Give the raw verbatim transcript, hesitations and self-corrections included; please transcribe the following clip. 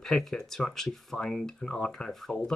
Picker to actually find an archive folder.